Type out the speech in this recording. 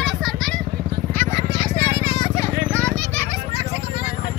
સરકાર આખો દેશ લડી રહ્યો છે, તો અમે કેમ સુરક્ષિત અમારા ઘરની?